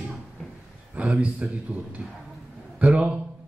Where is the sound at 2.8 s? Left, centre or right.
Right.